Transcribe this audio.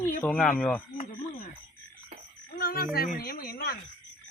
ตัวงามอยู่ มึงกับมึงอ่ะ มึงนอนใส่มื้อนี้มึงนอน